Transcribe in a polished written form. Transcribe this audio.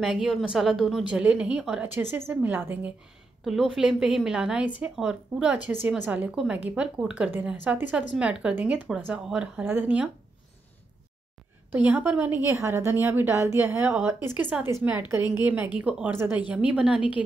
Maggi और मसाला दोनों जले नहीं और अच्छे से इसे मिला देंगे। तो लो फ्लेम पे ही मिलाना है इसे और पूरा अच्छे से मसाले को मैगी पर कोट कर देना है। साथ ही साथ इसमें ऐड कर देंगे थोड़ा सा और हरा धनिया। तो यहाँ पर मैंने ये हरा धनिया भी डाल दिया है और इसके साथ इसमें ऐड करेंगे मैगी को और ज़्यादा यमी बनाने के